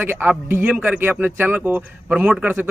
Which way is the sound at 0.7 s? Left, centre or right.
Centre.